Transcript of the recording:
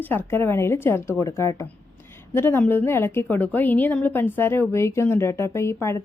ശർക്കര വേണമെങ്കിൽ ചേർത്ത് കൊടുക്കാം കേട്ടോ. എന്നിട്ട് നമ്മളിതൊന്ന് ഇളക്കി കൊടുക്കുക. ഇനിയും നമ്മൾ പഞ്ചസാര ഉപയോഗിക്കുന്നുണ്ട് കേട്ടോ. അപ്പോൾ ഈ പഴ